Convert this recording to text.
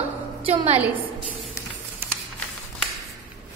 44.